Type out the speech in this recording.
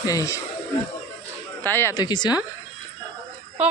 এই তাই এত কিছু। হ্যাঁ। ও।